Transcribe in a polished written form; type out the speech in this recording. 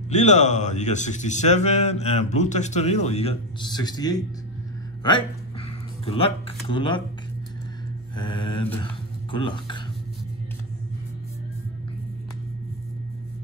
Lila, you got 67, and Blue Textorito, you got 68. All right, good luck, good luck, and good luck.